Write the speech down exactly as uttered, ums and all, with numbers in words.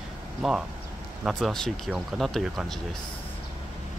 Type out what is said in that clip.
まあ夏らしい気温かなという感じです。